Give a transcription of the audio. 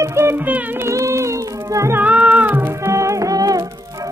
कितनी गिरां है।